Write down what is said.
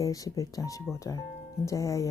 11장 15절. 인자야.